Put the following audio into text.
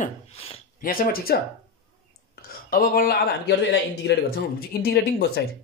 यहाँसम्म ठिक छ। अब बल्ल अब हामी के गर्छौँ, यसलाई इन्टिग्रेट गर्छौँ। Integrating both side.